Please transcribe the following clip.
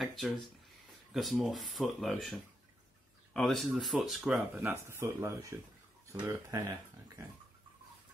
Manufacturers. Got some more foot lotion. Oh, this is the foot scrub, and that's the foot lotion. So they're a pair. Okay.